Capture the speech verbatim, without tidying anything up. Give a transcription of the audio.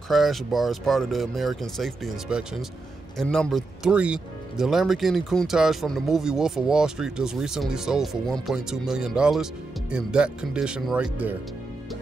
Crash bar as part of the American safety inspections. And number three, the Lamborghini Countach from the movie Wolf of Wall Street just recently sold for one point two million dollars in that condition right there.